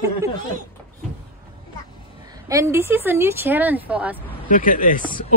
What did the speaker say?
And this is a new challenge for us. Look at this.